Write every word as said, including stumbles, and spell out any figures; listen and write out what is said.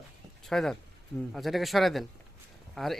ছয় দাঁত। হুম। আচ্ছা, এটাকে সরাই দেন। আর।